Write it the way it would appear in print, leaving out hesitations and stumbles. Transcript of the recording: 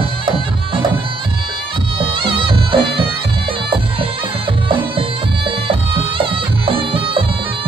(no speech)